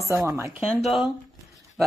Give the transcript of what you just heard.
Also on my Kindle. But